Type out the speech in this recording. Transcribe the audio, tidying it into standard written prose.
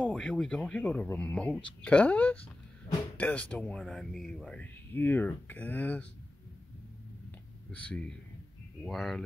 Oh, here we go. Here go the remotes, cuz. That's the one I need right here, cuz. Let's see. Wireless.